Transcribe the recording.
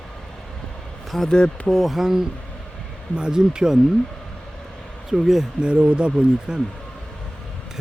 다대포항 맞은편 쪽에 내려오다 보니까.